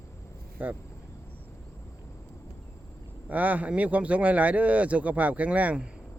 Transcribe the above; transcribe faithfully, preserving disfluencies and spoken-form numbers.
ครับ อ่าให้มีความสุขหลาย ๆ เด้อสุขภาพแข็งแรง